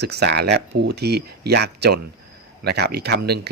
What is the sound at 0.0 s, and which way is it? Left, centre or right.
Speech, right.